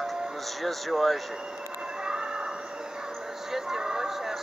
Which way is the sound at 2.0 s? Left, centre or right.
Right.